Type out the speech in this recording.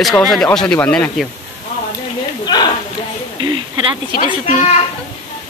यसको औषधि भन्दैन के हो? राति छिटै सुत्नु।